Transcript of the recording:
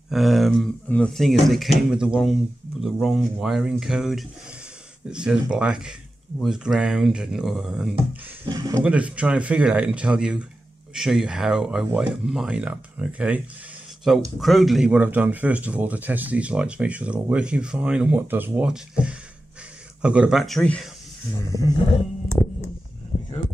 And the thing is, they came with the wrong wiring code. It says black was ground, and I'm going to try and figure it out and show you how I wire mine up. Okay, so crudely, what I've done first of all to test these lights, make sure they're all working fine and what does what. I've got a battery. There we go.